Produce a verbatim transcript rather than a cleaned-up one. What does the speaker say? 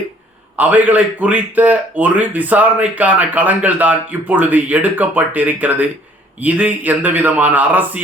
அவைகளை குறித்த ஒரு விசாரணைக்கான களங்கள் தான் இப்பொழுது எடுக்கப்பட்டிருக்கிறது. இது எந்த விதமான அரசியல்.